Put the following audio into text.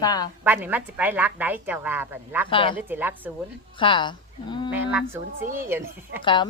ค่ะ บัดนี้มันสิไปหลักใดเจ้าว่าบัดนี้หลัก ค่ะ 8 หรือสิหลัก 0 ค่ะ แม่มัก 04 อยู่นี่ ค่ะ